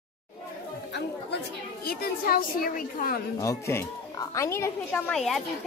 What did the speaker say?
Ethan's house, here we come. Okay. I need to pick up my EpiPen.